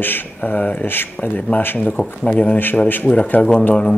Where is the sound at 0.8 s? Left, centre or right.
Left.